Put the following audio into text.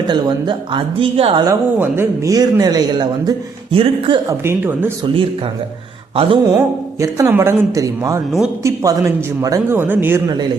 Metal வந்து அதிக அளவு வந்து நீர்நிலைகளில் வந்து இருக்கு அப்படின்ட்டு வந்து சொல்லியிருக்காங்க. அதுவும் எத்தனை மடங்குன்னு தெரியுமா? 115 மடங்கு வந்து நீர்நிலையில்.